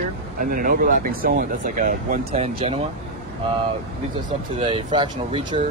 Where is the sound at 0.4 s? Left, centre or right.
Right.